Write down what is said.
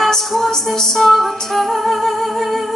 Ask, was there solitaire?